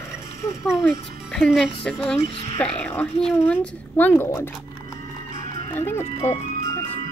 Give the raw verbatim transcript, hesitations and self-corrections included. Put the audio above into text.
Oh, it's penicillin spell. He wants one gold. I think it's four. That's